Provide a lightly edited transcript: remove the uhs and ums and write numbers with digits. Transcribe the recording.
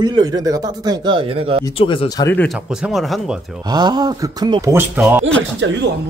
보일러 이런 데가 따뜻하니까 얘네가 이쪽에서 자리를 잡고 생활을 하는 것 같아요. 아, 그 큰 놈 보고 싶다. 오늘 진짜 유독 안.